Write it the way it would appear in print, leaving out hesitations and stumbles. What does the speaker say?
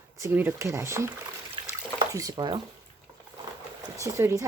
지금 이렇게 다시 뒤집어요. 칫솔이.